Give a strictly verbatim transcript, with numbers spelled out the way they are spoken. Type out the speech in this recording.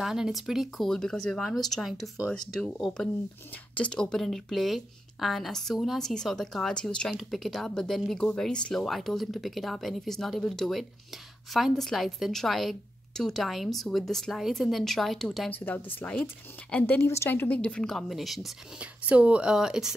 Done, and it's pretty cool because Vivaan was trying to first do open, just open and play, and as soon as he saw the cards, he was trying to pick it up, but then we go very slow. I told him to pick it up, and if he's not able to do it, find the slides, then try two times with the slides, and then try two times without the slides. And then he was trying to make different combinations. So uh, it's.